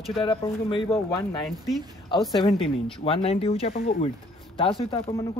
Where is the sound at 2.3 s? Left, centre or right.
Centre.